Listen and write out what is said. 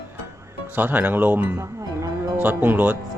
ซอสหอยนางรม ซอสหอยนางรม ซอสปรุงรส